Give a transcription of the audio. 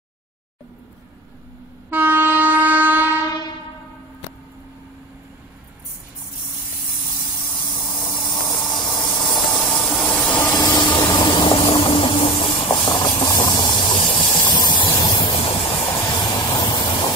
(no speech)